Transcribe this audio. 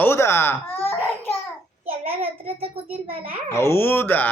ಹೌದಾ? ಎಲ್ಲರ ಹತ್ರ ಹತ್ರ ಕೂತಿಲ್ವಲ್ಲ. ಹೌದಾ?